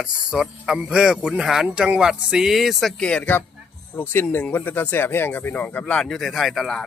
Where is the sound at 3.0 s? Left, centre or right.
Centre.